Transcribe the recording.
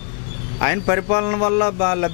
ఆయన పరిపాలన వల్ల.